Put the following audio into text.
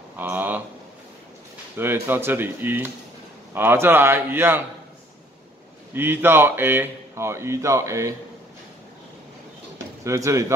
好，所以到这里1，好，再来一样，1到 A，好，1到 A，所以这里到。